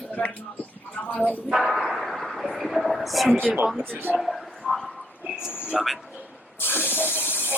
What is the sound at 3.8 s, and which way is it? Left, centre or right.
Speech, right.